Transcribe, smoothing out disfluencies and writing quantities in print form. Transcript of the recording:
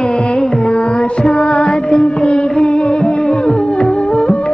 नाशाद भी है।